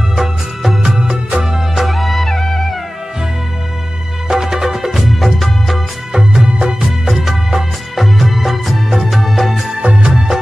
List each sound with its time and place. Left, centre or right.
0.1 s music: centre
0.8 s music of bollywood: right
1.4 s music: centre
1.9 s music: centre
4.3 s music: centre
4.9 s music of bollywood: centre
6.1 s music of bollywood: right; by 9.7 s centre
9.8 s music: right